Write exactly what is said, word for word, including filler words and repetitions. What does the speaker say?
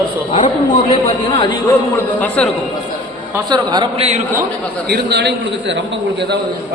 அரப்பு மோர்லேயே பார்த்தீங்கன்னா அதிகபட்சம் உங்களுக்கு பசை இருக்கும், பசை இருக்கும், அரப்புலேயே இருக்கும். இருந்தாலே உங்களுக்கு ரொம்ப உங்களுக்கு ஏதாவது.